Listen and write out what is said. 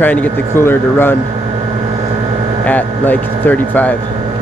Trying to get the cooler to run at like 35.